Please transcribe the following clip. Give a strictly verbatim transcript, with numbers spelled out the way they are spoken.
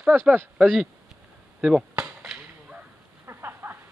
Passe, passe, vas-y. C'est bon.